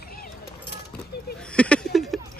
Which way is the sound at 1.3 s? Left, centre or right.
Centre.